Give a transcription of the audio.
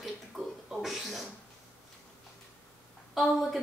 Get the gold. Oh wait, no. Oh, look at